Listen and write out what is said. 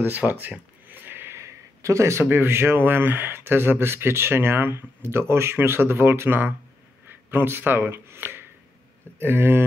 Satysfakcję. Tutaj sobie wziąłem te zabezpieczenia do 800 V na prąd stały.